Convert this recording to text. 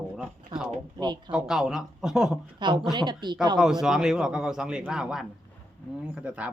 เนาะ เข้า เขา เลขเข้า 99 เนาะ โอ้ เข้า ผู้ใดก็ตี 992 เลขออก 992 เลขลาวว่าน เขาจะถาม